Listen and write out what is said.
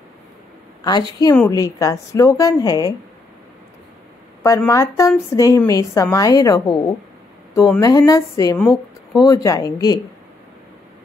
आज की मुरली का स्लोगन है, परमात्म स्नेह में समाये रहो तो मेहनत से मुक्त हो जाएंगे।